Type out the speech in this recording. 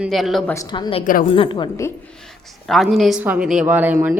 నంద్యాలలో బస్టాండ్ దగ్గర ఉన్నటువంటి ఆంజనేయ స్వామి దేవాలయం అండి.